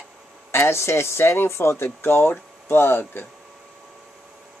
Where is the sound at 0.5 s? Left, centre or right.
Left.